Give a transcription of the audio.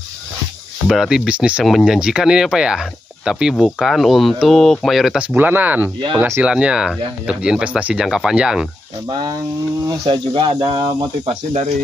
Berarti bisnis yang menjanjikan ini apa ya? Tapi bukan untuk mayoritas bulanan penghasilannya, untuk investasi jangka panjang. Memang saya juga ada motivasi dari